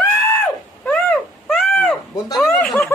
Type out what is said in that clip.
बोलता नहीं बोलता।